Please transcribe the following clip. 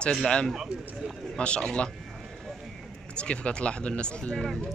هذا العام ما شاء الله كيف كتلاحظوا الناس.